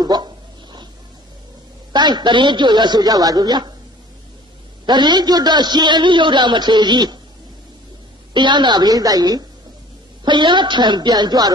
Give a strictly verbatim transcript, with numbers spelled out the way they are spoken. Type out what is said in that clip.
ပေါ့။တိုင်းတရင်ကျွတ်ရဆိုကြပါစို့ဗျာ။တရင်ကျွတ်တော့ရှင်အနိယုဒ္ဓမထေကြီးတရားနာပရိသတ်ကြီးဘုရားထံပြန်ကြွ။